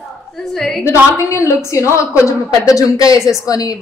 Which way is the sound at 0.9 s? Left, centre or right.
Left.